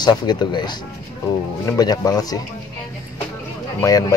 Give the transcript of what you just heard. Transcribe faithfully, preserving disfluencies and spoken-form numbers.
Saf gitu guys. Uh, ini banyak banget sih. Lumayan banyak.